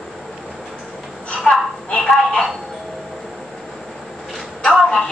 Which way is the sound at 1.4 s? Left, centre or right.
Centre.